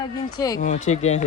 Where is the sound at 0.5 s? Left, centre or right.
Left.